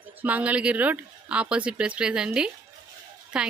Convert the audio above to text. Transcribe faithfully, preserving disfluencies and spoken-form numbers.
Mangalagiri road, opposite press price అండి. Thank.